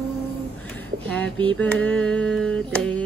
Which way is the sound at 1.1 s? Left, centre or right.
Centre.